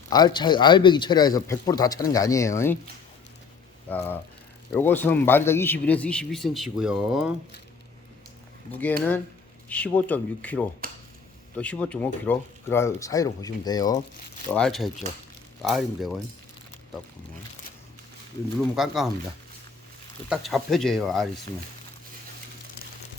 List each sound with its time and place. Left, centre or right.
0.1 s speech: centre
3.8 s speech: centre
8.7 s speech: centre
10.8 s speech: right
11.5 s speech: centre
14.5 s speech: centre
18.8 s speech: centre
20.3 s speech: centre